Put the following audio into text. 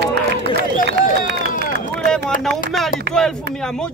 Yule mwanaume alitoa 100,000.